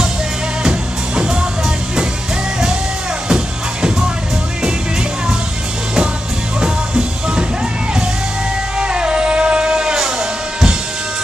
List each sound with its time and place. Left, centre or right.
0.7 s music: centre
3.3 s music: centre
6.6 s music: centre
8.7 s music: centre